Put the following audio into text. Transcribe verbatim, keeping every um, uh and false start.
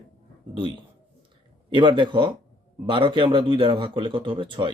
দুই। এবার দেখো, বারোকে আমরা দুই দ্বারা ভাগ করলে কত হবে? ছয়।